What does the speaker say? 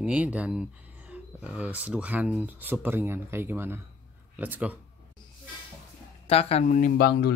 Ini dan seduhan super ringan kayak gimana. Let's go. Kita akan menimbang dulu.